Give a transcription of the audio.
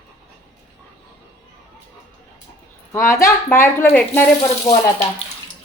हा, जा बाहेर, तुला भेटणार आहे परत बॉल आता.